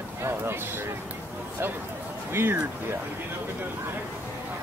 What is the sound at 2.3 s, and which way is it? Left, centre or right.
Speech, right.